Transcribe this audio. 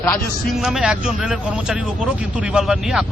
রাজেশ সিং নামে একজন রেলের কর্মচারীর উপরও কিন্তু রিভলভার নিয়ে।